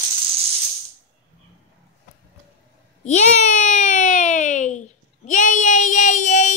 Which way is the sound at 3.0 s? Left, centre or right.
Left.